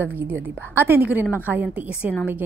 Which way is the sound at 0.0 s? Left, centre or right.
Right.